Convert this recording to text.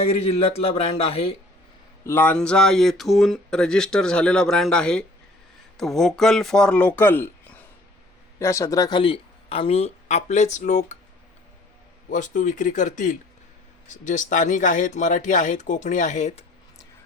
रत्नागिरी जिल्ह्यातला ब्रँड आहे. लांजा येथून रजिस्टर झालेला ब्रँड आहे. तर vocal for local या सदराखाली आम्ही आपलेच लोक वस्तू विक्री करतील, जे स्थानिक आहेत, मराठी आहेत, कोकणी आहेत.